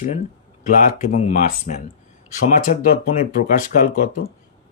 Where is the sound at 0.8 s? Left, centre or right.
Left.